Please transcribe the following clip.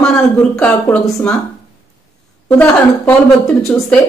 అవమానానికి గురి కాకూడదు సుమా. ఉదాహరణకు పౌలు భక్తుని చూస్తే.